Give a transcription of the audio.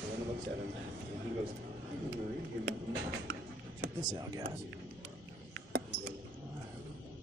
The woman looks at him and he goes, "Hi, Marie." Check this out, guys.